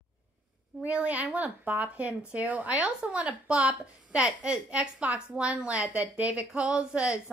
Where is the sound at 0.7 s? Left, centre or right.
Centre.